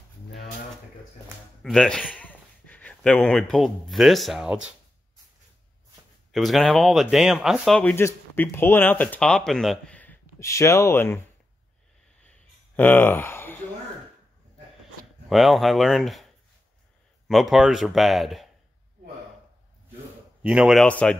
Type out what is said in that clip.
No, I don't think that's going to happen. That when we pulled this out, it was going to have all the damn... I thought we'd just be pulling out the top and the shell and... What'd you learn? Well, I learned Mopars are bad. Well, duh. You know what else I